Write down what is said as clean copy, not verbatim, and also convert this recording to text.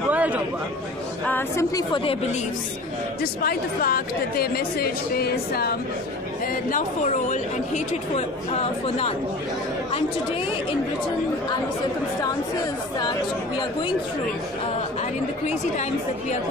World over, simply for their beliefs, despite the fact that their message is love for all and hatred for none. And today in Britain and the circumstances that we are going through and in the crazy times that we are